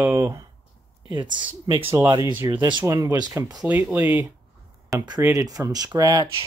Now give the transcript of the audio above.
So it makes it a lot easier. This one was completely created from scratch.